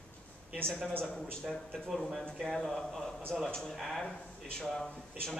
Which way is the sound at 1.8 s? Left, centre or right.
Centre.